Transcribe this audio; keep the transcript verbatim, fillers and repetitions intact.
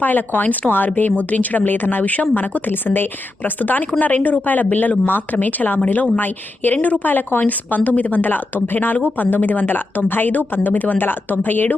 రూపాయల కాయిన్స్ ను ఆర్బీఐ ముద్రించడం లేదన్న విషయం మనకు తెలిసిందే. ప్రస్తుతానికి ఉన్న రెండు రూపాయల బిళ్ళలు మాత్రమే చలామణిలో ఉన్నాయి. ఈ రెండు రూపాయల కాయిన్స్ పంతొమ్మిది వందల తొంభై నాలుగు, పంతొమ్మిది వందల తొంభై ఐదు, పంతొమ్మిది వందల తొంభై ఏడు.